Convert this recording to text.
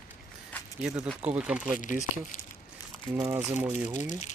Є додатковий комплект дисків на зимовій гумі.